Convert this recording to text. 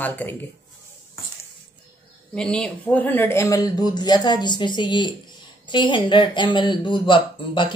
करेंगे। मैंने 400 ml दूध लिया था, जिसमें से ये 300 ml दूध बाकी।